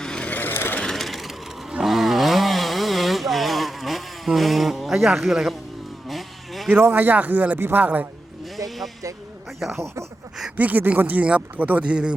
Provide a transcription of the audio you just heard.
อายาคืออะไรครับ พี่ร้องอายาคืออะไรพี่ภาคอะไร เจ๊กครับเจ๊ก อายาอ๋อพี่กิตเป็นคนจีนครับขอโทษทีลืม